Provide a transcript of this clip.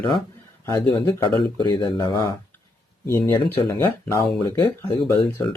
அது வந்து கடவுளுக்குரியது அல்லவா? என்னிடம் சொல்லுங்க, நான் உங்களுக்கு அதுக்கு பதில் சொல்றேன்.